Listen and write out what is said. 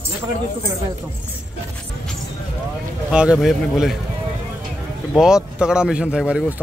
आ गए भाई अपने भोले। बहुत तगड़ा मिशन था एक बारी वो।